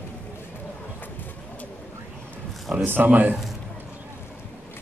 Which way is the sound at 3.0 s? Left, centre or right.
Right.